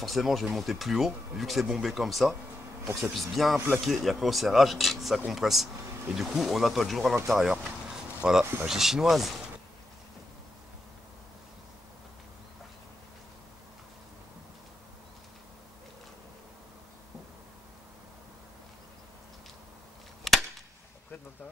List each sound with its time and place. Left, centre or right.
0.0 s speech: centre
3.5 s speech: right
3.8 s speech: centre
7.5 s a sound: centre
8.6 s speech: centre
20.3 s cap gun: centre